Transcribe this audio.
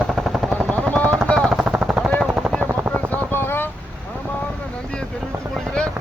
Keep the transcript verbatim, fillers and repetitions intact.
நான் மனமார்ந்த கடையம் ஒன்றிய மக்கள் சார்பாக மனமார்ந்த நன்றியை தெரிவித்துக் கொள்கிறேன்.